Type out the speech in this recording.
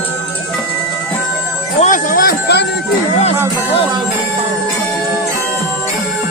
Awas, awas, ban iki, awas.